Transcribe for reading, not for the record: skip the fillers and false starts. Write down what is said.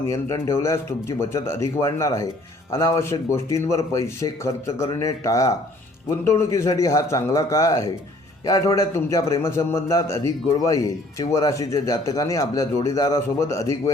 नियंत्रण ठेवल्यास तुमची बचत अधिक वाढणार आहे. अनावश्यक गोष्टींवर पैसे खर्च करणे टाळा. गुंतवणुकीसाठी हा चांगला काळ आहे. या आठवड्यात तुमच्या प्रेमसंबंधात अधिक गोडवा येईल. सिंह राशीच्या जातकांनी आपल्या जोडीदारासोबत अधिक वेळ